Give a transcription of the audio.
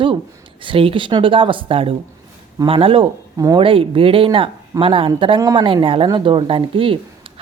శ్రీకృష్ణుడుగా వస్తాడు. మనలో మోడై బీడైన మన అంతరంగం అనే నేలను దూడటానికి.